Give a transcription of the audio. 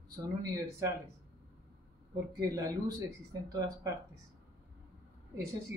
Son universales, porque la luz existe en todas partes. Ese